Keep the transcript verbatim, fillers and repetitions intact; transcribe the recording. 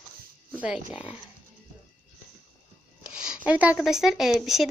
Böyle. Evet arkadaşlar, e, bir şey.